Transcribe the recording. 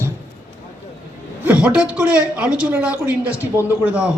হঠাৎ করে আলোচনা না করে ইন্ডাস্ট্রি বন্ধ করে দেওয়া।